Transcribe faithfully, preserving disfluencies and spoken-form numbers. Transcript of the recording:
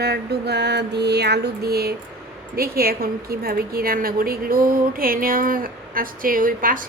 ডোগা দিয়ে আলু দিয়ে। দেখি এখন কিভাবে কি রান্না করি। এগুলো উঠে নেওয়া আসছে ওই পাশে।